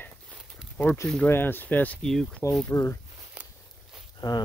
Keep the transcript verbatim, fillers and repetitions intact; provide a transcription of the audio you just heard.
Orchard grass, fescue, clover. Uh,